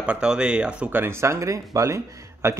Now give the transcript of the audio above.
Apartado de azúcar en sangre, ¿vale? Aquí